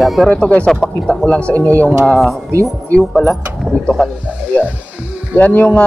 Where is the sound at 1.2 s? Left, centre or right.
Centre.